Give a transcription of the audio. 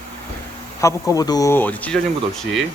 하부 커버도 어디 찢어진 곳 없이.